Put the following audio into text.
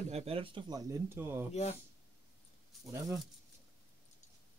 Better stuff like Lindt or Yeah. whatever.